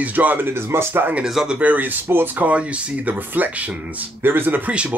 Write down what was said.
He's driving in his Mustang and his other various sports car, you see the reflections. There is an appreciable